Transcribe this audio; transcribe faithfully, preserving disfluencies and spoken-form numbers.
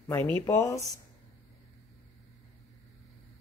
My meatballs.